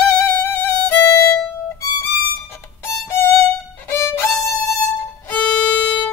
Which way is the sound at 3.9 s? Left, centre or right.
Left.